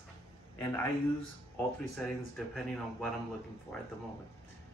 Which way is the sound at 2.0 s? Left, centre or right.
Centre.